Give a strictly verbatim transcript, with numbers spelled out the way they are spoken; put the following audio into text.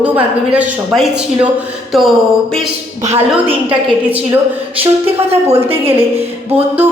বান্ধবীরা সবাই ছিল, তো বেশ ভালো দিনটা কেটেছিল। সত্যি কথা বলতে গেলে বন্ধু।